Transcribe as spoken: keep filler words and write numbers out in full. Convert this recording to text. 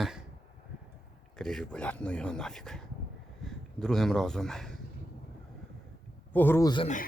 Крижі болять, ну його нафіг. Другим разом. Погрузимо.